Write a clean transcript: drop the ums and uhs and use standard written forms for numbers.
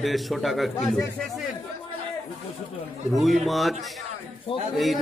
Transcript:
150 টাকা কিলো। রুই মাছ, এই।